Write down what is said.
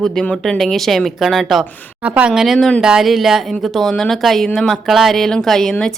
ബുദ്ധിമുട്ടുണ്ടെങ്കിൽ ക്ഷമിക്കണം കേട്ടോ. അപ്പം അങ്ങനെയൊന്നും ഉണ്ടാലില്ല. എനിക്ക് തോന്നണ കയ്യിൽ നിന്ന് മക്കളാരേലും കയ്യിൽ നിന്ന്.